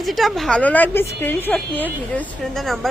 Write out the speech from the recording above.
যেটা ভালো লাগবে স্ক্রিনশট নিয়ে ভিডিও স্ক্রিনে নাম্বার।